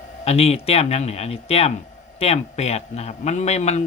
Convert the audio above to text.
อันนี้แต้มยังเนี่ยอันนี้แต้ม8นะครับ มันไม่มัน